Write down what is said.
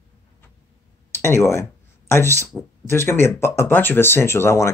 Anyway, there's going to be a bunch of essentials I want to